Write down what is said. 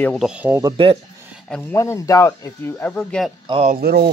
Able to hold a bit. And when in doubt, if you ever get a little